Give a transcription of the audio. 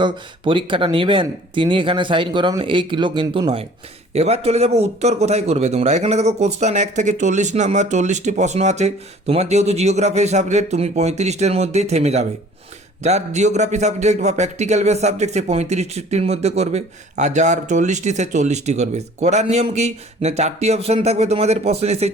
পরীক্ষাটা নেবেন তিনি এখানে সাইন করাবেন, এইগুলো কিন্তু নয়। এবার চলে যাবো উত্তর কোথায় করবে তোমরা। এখানে দেখো কোশ্চেন 1 থেকে 40 নাম্বার, 40টি প্রশ্ন আছে। তোমার যেহেতু জিওগ্রাফি সাবজেক্ট, তুমি 35টার মধ্যেই থেমে যাবে। যার জিওগ্রাফি সাবজেক্ট বা practical base subject সে 35টির মধ্যে করবে, আর যার 40টি সে 40টি করবে। করার নিয়ম কি না, 4টি অপশান থাকবে তোমাদের প্রশ্নে, সেই।